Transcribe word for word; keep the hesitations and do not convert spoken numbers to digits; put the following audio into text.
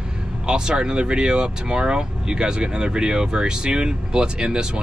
I'll start another video up tomorrow. You guys will get another video very soon, but let's end this one.